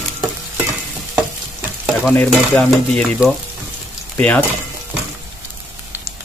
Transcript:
এখন এর মধ্যে আমি দিয়ে দিব পেঁয়াজ।